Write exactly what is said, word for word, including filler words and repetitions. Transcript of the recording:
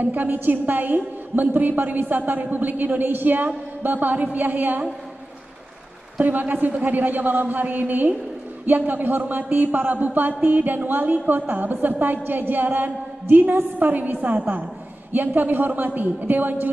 Kami cintai Menteri Pariwisata Republik Indonesia, Bapak Arief Yahya. Terima kasih untuk kehadirannya malam hari ini. Yang kami hormati para bupati dan wali kota beserta jajaran Dinas Pariwisata. Yang kami hormati Dewan Juri.